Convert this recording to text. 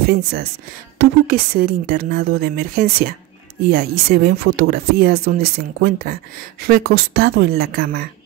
Defensas, tuvo que ser internado de emergencia, y ahí se ven fotografías donde se encuentra recostado en la cama.